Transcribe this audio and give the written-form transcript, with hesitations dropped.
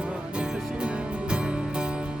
Nefesin.